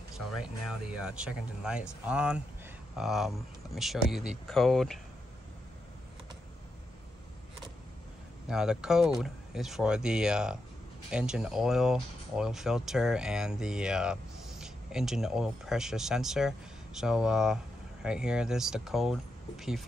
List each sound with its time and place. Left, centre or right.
0.2 s speech: centre
8.5 s speech: centre